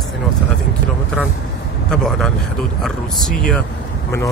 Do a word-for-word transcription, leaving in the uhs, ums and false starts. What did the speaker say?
اثنين وثلاثين كيلومترا تبعد عن الحدود الروسية من.